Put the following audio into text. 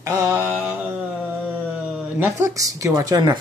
Netflix? You can watch it on Netflix.